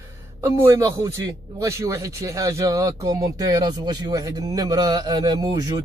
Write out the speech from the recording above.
المهم اخوتي، بغى شي واحد شي حاجة كومونتيرات، بغى شي واحد النمرة، أنا موجود.